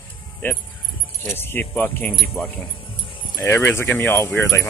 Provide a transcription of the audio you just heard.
Yep. Just keep walking, keep walking. Everybody's looking at me all weird, like,